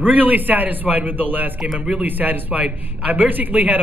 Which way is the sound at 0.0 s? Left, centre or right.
Right.